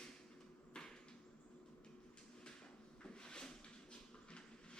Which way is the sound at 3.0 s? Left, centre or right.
Left.